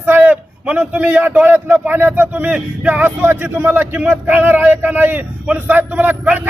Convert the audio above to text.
साहेब, म्हणून तुम्ही या डोळ्यातलं पाण्याचं, तुम्ही त्या आसवाची तुम्हाला किंमत कळणार आहे का नाही? म्हणून साहेब, तुम्हाला कळ.